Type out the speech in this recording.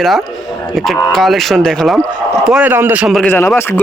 একটা কালেকশন দেখালাম, পরে দাম দর সম্পর্কে জানাবো। আজকে।